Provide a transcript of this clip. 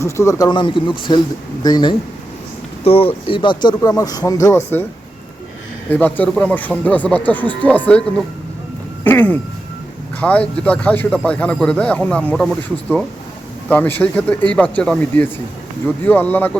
অসুস্থতার কারণে আমি কিন্তু সেল দেই নাই। তো এই বাচ্চার উপর আমার সন্দেহ আছে, এই বাচ্চার উপর আমার সন্দেহ আছে। বাচ্চা সুস্থ আছে, কিন্তু খায় যেটা খায় সেটা পায়খানা করে দেয়। এখন মোটামুটি সুস্থ। তো আমি সেই ক্ষেত্রে এই বাচ্চাটা আমি দিয়েছি, যদিও আল্লাহ না।